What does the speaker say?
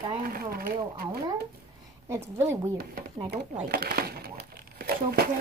I am her real owner. And it's really weird, and I don't like it anymore. She'll play.